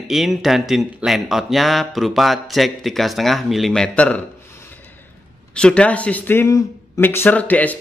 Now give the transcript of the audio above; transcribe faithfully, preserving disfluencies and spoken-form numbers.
In dan di line outnya berupa jack tiga setengah milimeter. Sudah sistem mixer D S.